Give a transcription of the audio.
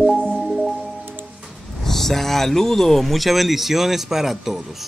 Saludos, muchas bendiciones para todos.